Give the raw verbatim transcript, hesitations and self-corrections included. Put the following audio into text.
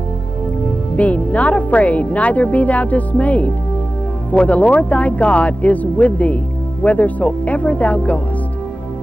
Be not afraid, neither be thou dismayed, for the Lord thy God is with thee whithersoever thou goest.